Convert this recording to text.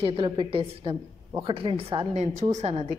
చేతిలో పెట్టేసడం 1-2 సార్లు నేను చూశాను అది.